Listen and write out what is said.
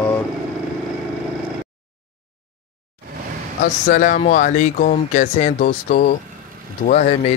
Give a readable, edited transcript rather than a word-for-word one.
और अस्सलामुअलैकुम, कैसे हैं दोस्तों? दुआ है मेरी।